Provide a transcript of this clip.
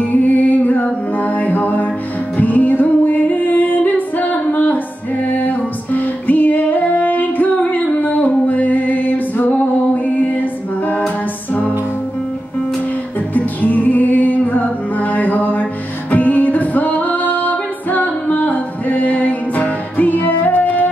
King of my heart be the wind inside my sails, the anchor in the waves. Oh, he is my song. Let the king of my heart be the fire inside my veins, the